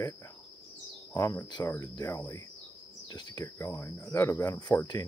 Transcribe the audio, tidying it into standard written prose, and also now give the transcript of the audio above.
Amritsar to Delhi, just to get going. That would have been 14